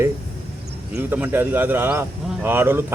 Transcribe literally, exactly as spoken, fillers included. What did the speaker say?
జీవితం అంటే అది కాదురా, ఆడోళ్ళు.